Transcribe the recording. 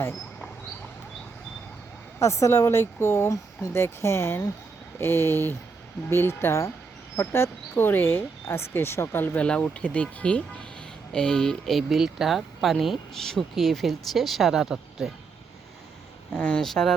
আসসালামু আলাইকুম। দেখেন এই বিলটা হঠাৎ করে আজকে সকালবেলা উঠে দেখি এই বিলটার পানি শুকিয়ে ফেলছে সারা রাত্রে। সারা।